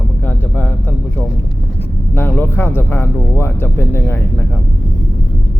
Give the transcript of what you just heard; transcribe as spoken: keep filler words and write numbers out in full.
บึงกาฬจะพาท่านผู้ชม นั่งรถข้ามสะพานดูว่าจะเป็นยังไงนะครับ